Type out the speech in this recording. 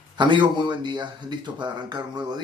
Amigos, muy buen día, listos para arrancar un nuevo día.